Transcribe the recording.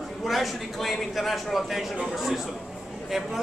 Would actually claim international attention over Sicily. And